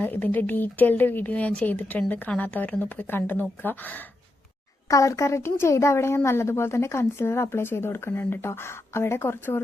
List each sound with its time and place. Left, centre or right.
0.0 s speech: left
4.9 s speech: left